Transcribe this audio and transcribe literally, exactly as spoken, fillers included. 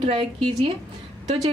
Try कीजिए। तो चलिए।